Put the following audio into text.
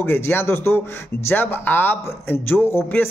जी हाँ दोस्तों, जब आप जो OPS।